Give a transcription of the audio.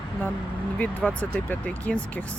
Від 25 кінських.